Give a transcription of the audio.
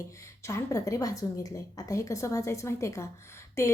छान प्रकारे भाजून घेतलं आहे. आता हे कसं भाजायचं माहिती आहे का? तेल.